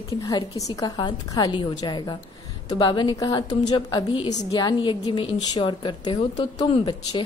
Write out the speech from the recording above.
लेकिन हर किसी का हाथ खाली हो जाएगा। तो बाबा ने कहा तुम जब अभी इस ज्ञान यज्ञ में इंश्योर करते हो तो तुम बच्चे।